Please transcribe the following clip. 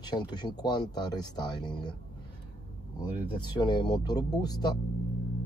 150 restyling, motorizzazione molto robusta.